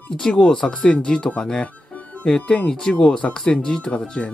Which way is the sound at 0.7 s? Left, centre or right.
Left.